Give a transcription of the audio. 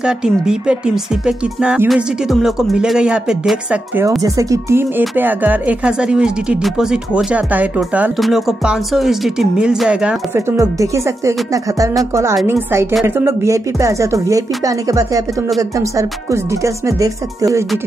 का, team B पे, team सी पे कितना USDT तुम लोग को मिलेगा यहाँ पे देख सकते हो। जैसे कि टीम ए पे अगर 1000 USDT deposit हो जाता है टोटल, तुम लोग को 500 USDT मिल जाएगा। फिर तुम लोग देख ही सकते हो कितना खतरनाक वाला अर्निंग साइट है। फिर तुम लोग VIP पे आ जाओ, तो VIP पे आने के बाद यहाँ पे तुम लोग एकदम सब कुछ डिटेल्स में देख सकते हो। USDT।